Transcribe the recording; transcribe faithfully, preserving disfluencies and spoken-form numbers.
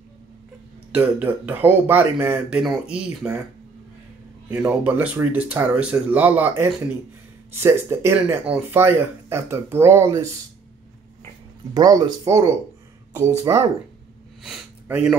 The, the, the whole body, man, been on Eve, man. You know, but let's read this title. It says, Lala Anthony sets the internet on fire after braless, braless photo goes viral. And, you know,